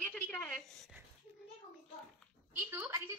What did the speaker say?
अच्छा दिख रहा है। Eat soup.